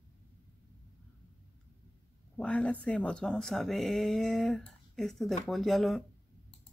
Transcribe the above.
¿Cuál hacemos? Vamos a ver. Este de gold ya lo.